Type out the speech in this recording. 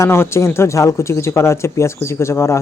হচ্ছে কিন্তু ঝাল কুচি কুচি করা হচ্ছে, পেঁয়াজ কুচি কুচি করা।